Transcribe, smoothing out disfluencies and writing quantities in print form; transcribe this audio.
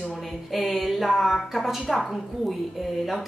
La capacità con cui l'autrice